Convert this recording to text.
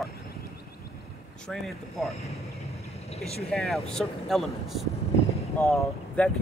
Training at the park. It should have certain elements that can.